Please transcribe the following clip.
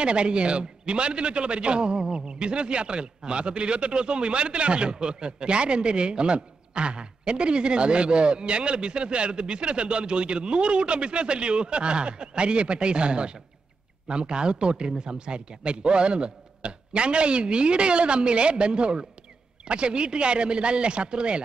പരിചയം? വിമാനത്തിൽ വെച്ചുള്ള പരിചയം. ബിസിനസ് യാത്രകൾ. മാസത്തിൽ 28 ദിവസവും വിമാനത്തിലാണല്ലോ. എന്തൊരു? എന്തൊരു ബിസിനസ്? ഞങ്ങൾ ബിസിനസ്സുകാരടുത്ത് ബിസിനസ് എന്തുവാന്ന് ചോദിക്കരുത്. 100 കൂട്ടം ബിസിനസ് അല്ലയോ. പരിചയപ്പെട്ട ഈ സന്തോഷം. നമുക്ക് അകത്തോട്ടിരുന്ന് സംസാരിക്കാം. വരി. ഓ, അതിനെന്താ? ഞങ്ങളെ ഈ വീടുകൾ തമ്മിലേ ബന്ധമുള്ളൂ, പക്ഷെ വീട്ടുകാർ തമ്മിൽ നല്ല ശത്രുതയല്ല.